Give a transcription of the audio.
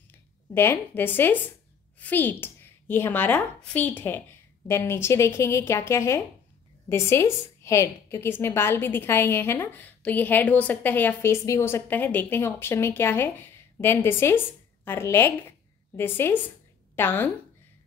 Then this is feet, ये हमारा feet है। Then नीचे देखेंगे क्या क्या है। This is head, क्योंकि इसमें बाल भी दिखाए हैं, है ना, तो ये हेड हो सकता है या फेस भी हो सकता है। देखते हैं ऑप्शन में क्या है। Then this is our leg, this is tongue.